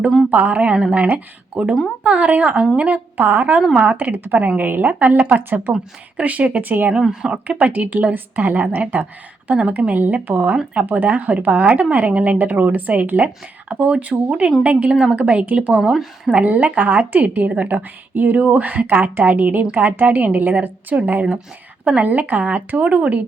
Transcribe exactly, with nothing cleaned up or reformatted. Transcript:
കൊടും പാറയാണെന്നാണ്. കൊടും പാറയോ അങ്ങനെ പാറ എന്ന് മാത്രം എടുത്ത് പറയാൻ കഴിയില്ല. നല്ല പച്ചപ്പും കൃഷിയൊക്കെ ചെയ്യാനും ഒക്കെ പറ്റിയിട്ടുള്ള ഒരു സ്ഥലമാണ് കേട്ടോ. അപ്പോൾ നമുക്ക് മെല്ലെ പോവാം. അപ്പോൾ ഇതാ ഒരുപാട് മരങ്ങളുണ്ട് റോഡ് സൈഡിൽ. അപ്പോൾ ചൂടുണ്ടെങ്കിലും നമുക്ക് ബൈക്കിൽ പോകുമ്പം നല്ല കാറ്റ് കിട്ടിയിരുന്നു കേട്ടോ. ഈ ഒരു കാറ്റാടിയുടെയും കാറ്റാടി ഉണ്ടില്ലേ, നിറച്ചുണ്ടായിരുന്നു. അപ്പോൾ നല്ല കാറ്റോട് കൂടി.